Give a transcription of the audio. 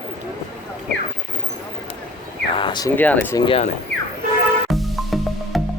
아, 신기하네, 신기하네.